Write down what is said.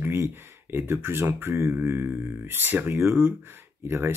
Lui est de plus en plus sérieux. Il reste.